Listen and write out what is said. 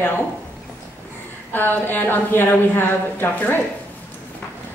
And on piano we have Dr. Wright.